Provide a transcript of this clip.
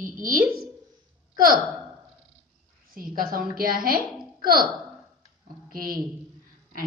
Is क. सी का sound क्या है? क. ओके.